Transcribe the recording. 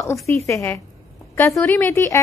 उसी से है। कसूरी मेथी।